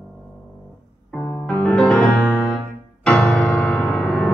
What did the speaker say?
(no speech)